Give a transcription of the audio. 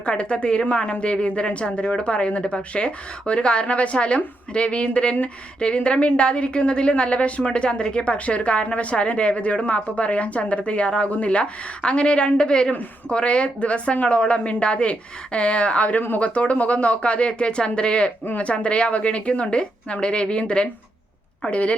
കടുത്ത തീരുമാനം രവീന്ദ്രൻ ചന്ദ്രയോട് പറയുന്നുണ്ട്. പക്ഷേ ഒരു കാരണവശാലും രവീന്ദ്രൻ മിണ്ടാതിരിക്കുന്നതിൽ നല്ല വിഷമമുണ്ട് ചന്ദ്രയ്ക്ക്. പക്ഷേ ഒരു കാരണവശാലും രേവതിയോട് മാപ്പ് പറയാൻ ചന്ദ്ര തയ്യാറാകുന്നില്ല. അങ്ങനെ രണ്ടുപേരും കുറേ ദിവസങ്ങളോളം മിണ്ടാതെ അവരും മുഖത്തോട് മുഖം നോക്കാതെയൊക്കെ ചന്ദ്രയെ അവഗണിക്കുന്നുണ്ട് നമ്മുടെ രവീന്ദ്രൻ. ഒടുവിൽ.